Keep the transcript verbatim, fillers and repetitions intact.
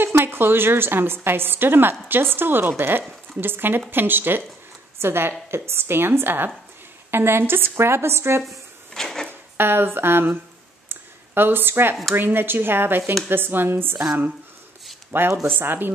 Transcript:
Took my closures and I stood them up just a little bit and just kind of pinched it so that it stands up. And then just grab a strip of um, oh, scrap green that you have. I think this one's um, Wild Wasabi.